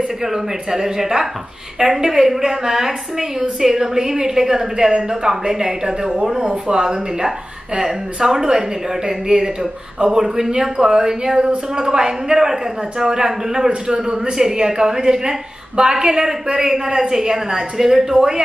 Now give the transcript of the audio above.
ഒക്കെ ഉള്ളത് മേടിച്ചാലോ ചേട്ടാ. രണ്ടുപേരും കൂടി അത് മാക്സിമം യൂസ് ചെയ്ത് നമ്മൾ ഈ വീട്ടിലേക്ക് വന്നപ്പോഴത്തേ അതെന്തോ കംപ്ലൈന്റ് ആയിട്ട് അത് ഓണും ഓഫും ആകുന്നില്ല, സൗണ്ട് വരുന്നില്ല കേട്ടോ എന്ത് ചെയ്തിട്ടും. അപ്പോൾ കുഞ്ഞ് കഴിഞ്ഞ ദിവസങ്ങളൊക്കെ ഭയങ്കര വഴക്കായിരുന്നു. അച്ഛാ ഒരു അങ്കിളിനെ വിളിച്ചിട്ട് വന്നിട്ട് ഒന്ന് ശരിയാക്കാമെന്ന് വിചാരിക്കണേ, ബാക്കിയെല്ലാം റിപ്പയർ ചെയ്യുന്നവരെ അത് ചെയ്യാന്നാണ്. ആക്ച്വലി അത് ടോയ്.